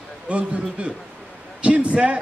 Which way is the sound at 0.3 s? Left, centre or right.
Right.